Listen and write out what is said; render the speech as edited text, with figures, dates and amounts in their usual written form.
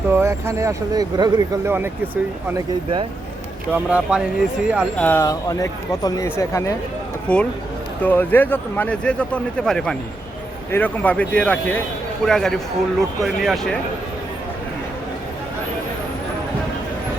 তো এখানে আসলে ঘোরাঘুরি করলে অনেক কিছুই অনেকেই দেয়। তো আমরা পানি নিয়েছি, অনেক বোতল নিয়েছি এখানে ফুল। তো যে যত মানে যে যত নিতে পারে পানি এরকমভাবে দিয়ে রাখে, পুরা গাড়ি ফুল লুট করে নিয়ে আসে।